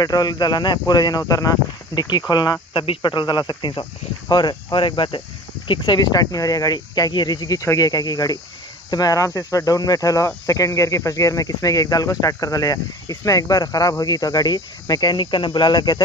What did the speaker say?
Petrol डलाना है, पूरा जना उतरना, डिक्की खोलना, तब भी पेट्रोल डला सकती हैं। और एक बात है, किक से भी स्टार्ट नहीं हो रही है गाड़ी, क्या की रिच गिच हो गई है क्या की गाड़ी। तो मैं आराम से इस पर डाउन में ठहरो, सेकंड गियर की फर्स्ट गियर में किसमें एक दाल को स्टार्ट कर लिया। इसमें एक बार ख़राब होगी तो गाड़ी मैकेनिक का ने बुला लग गया।